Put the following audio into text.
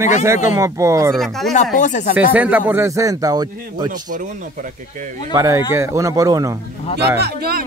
Tiene que ser como por una pose 60 por 60 o uno por uno para que quede bien. Para que uno por uno. Yo.